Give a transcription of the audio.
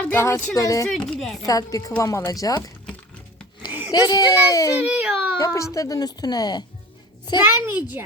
Daha böyle için özür dilerim. sert bir kıvam alacak. Derin. Sürüyor. Yapıştırdın üstüne. Vermeyeceğim.